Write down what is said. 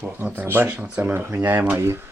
Отак, бачимо, це ми міняємо і.